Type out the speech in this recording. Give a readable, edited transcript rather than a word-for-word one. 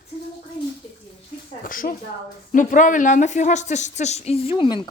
Це на Україні такі, швейцарці Що? Дали. Ну правильно, а нафіга ж це ж изюминка.